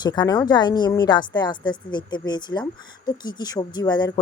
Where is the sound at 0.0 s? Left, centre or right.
Centre.